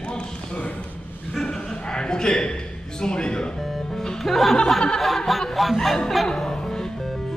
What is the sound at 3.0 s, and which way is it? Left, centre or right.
Speech, left.